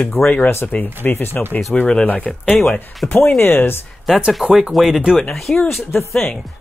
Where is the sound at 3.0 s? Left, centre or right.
Left.